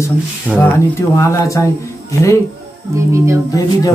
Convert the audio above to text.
छन्। अनि त्यो उहाँलाई चाहिँ धेरै देवी।